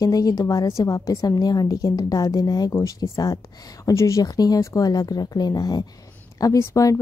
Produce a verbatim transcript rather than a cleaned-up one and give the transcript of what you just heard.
अंदर ये दोबारा से वापस हमने हांडी के अंदर डाल देना है गोश्त के साथ, और जो यखनी है उसको अलग रख लेना है। अब इस पॉइंट।